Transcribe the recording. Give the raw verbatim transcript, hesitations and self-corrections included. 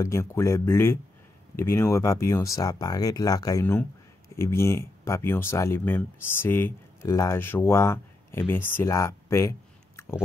Gen koulè ble. Depi nou wè papiyon sa parèt lakay nou, ebyen papiyon sa li menm se lajwa, ebyen se lapè.